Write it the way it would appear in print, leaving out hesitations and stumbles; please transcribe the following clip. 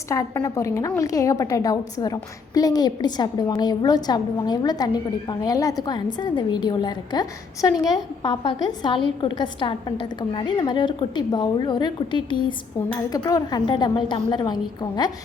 Start பண்ண போகிறீங்கன்னா உங்களுக்கு ஏகப்பட்ட டவுட்ஸ் வரும். பிள்ளைங்க எப்படி சாப்பிடுவாங்க, எவ்வளோ சாப்பிடுவாங்க, எவ்வளோ தண்ணி குடிப்பாங்க, எல்லாத்துக்கும் ஆன்சர் இந்த வீடியோவில் இருக்குது. ஸோ நீங்கள் பாப்பாவுக்கு சாலிட் கொடுக்க ஸ்டார்ட் பண்ணுறதுக்கு முன்னாடி இந்த மாதிரி ஒரு குட்டி பவுல், ஒரு குட்டி டீ ஸ்பூன், அதுக்கப்புறம் ஒரு 100 ml tumbler வாங்கிக்கோங்க.